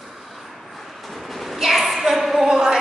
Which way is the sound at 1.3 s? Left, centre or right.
Centre.